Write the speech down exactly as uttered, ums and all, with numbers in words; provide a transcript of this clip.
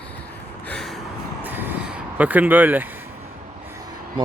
Bakın böyle.